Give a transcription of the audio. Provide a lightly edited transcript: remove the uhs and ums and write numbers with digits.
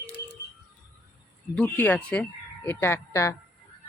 দুটি আছে, এটা একটা।